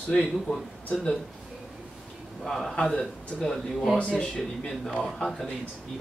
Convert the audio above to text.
所以如果真的啊，他的这个瘤哦是血里面的哦，他可能以。